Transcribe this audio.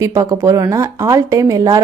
பார்க்க போகிறோம்னா, all time எல்லாரும்.